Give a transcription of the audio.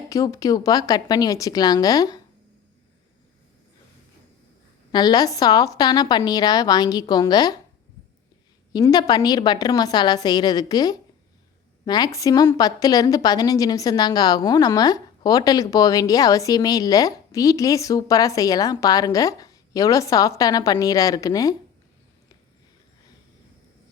Cube க்யூப்பாக cut பண்ணி வச்சுக்கலாங்க. நல்லா சாஃப்டான பன்னீராக வாங்கிக்கோங்க. இந்த பன்னீர் பட்டர் மசாலா செய்கிறதுக்கு மேக்ஸிமம் 10லேருந்து 15 நிமிஷம் தாங்க ஆகும். நம்ம ஹோட்டலுக்கு போக வேண்டிய அவசியமே இல்லை. வீட்லேயே சூப்பராக செய்யலாம். பாருங்கள் எவ்வளோ சாஃப்டான பன்னீராக இருக்குன்னு.